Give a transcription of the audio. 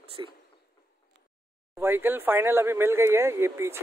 सी vehicle final अभी मिल गई है। ये पीछे।